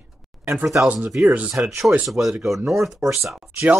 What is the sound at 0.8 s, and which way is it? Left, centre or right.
Speech, centre.